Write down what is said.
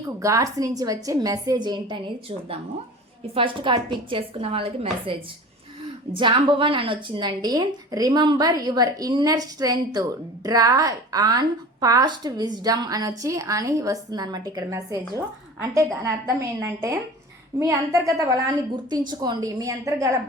మీకు గాడ్స్ నుంచి వచ్చే మెసేజ్ ఏంటనేది చూద్దాము. ఈ first card pick చేసుకున్న వాళ్ళకి మెసేజ్ జాంబవన్ అని వచ్చిందండి. Remember your inner strength, draw on past wisdom అని వస్తుంది అనమాట ఇక్కడ మెసేజ్. అంటే దాని అర్థం ఏంటంటే మీ అంతర్గత బలాన్ని గుర్తించుకోండి, మీ అంతర్గత.